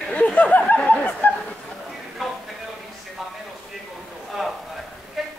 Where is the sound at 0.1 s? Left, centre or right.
Left.